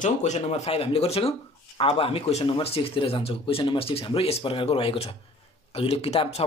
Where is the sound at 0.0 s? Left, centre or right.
Left.